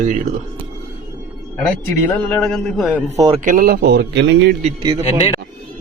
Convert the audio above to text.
Video എടുത്തോ. എടാ, HD-യിലല്ല, 4K അല്ലല്ലോ. 4K അല്ലെങ്കിൽ എഡിറ്റ് ചെയ്ത്.